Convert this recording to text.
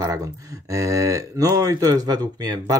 Paragon. No i to jest według mnie bardzo.